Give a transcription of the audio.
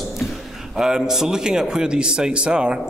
So looking at where these sites are,